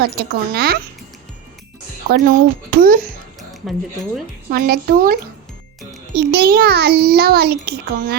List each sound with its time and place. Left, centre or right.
0.0 s a child's voice: right
2.0 s a child's voice: right
3.5 s speech: centre
4.5 s a child's voice: right
6.1 s a child's voice: right